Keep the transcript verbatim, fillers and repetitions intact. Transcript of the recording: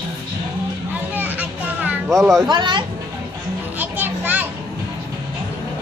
Walai. Walai.